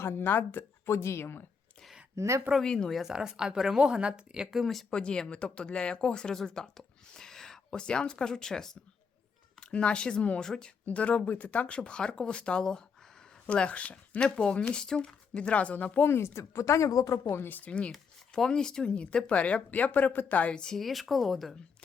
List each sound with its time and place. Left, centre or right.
0.0 s a woman's voice: left
2.1 s speech: right
2.6 s speech: centre
2.9 s speech: centre
4.6 s speech: centre
4.9 s speech: centre
16.0 s speech: left
17.3 s speech: left
17.6 s speech: centre
17.9 s speech: centre; by 20.5 s left
20.5 s speech: centre